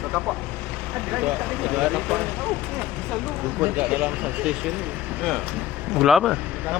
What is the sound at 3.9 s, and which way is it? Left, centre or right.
Speech, right.